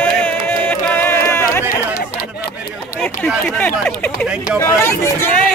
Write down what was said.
Thank you guys very much. Thank y'all for everything.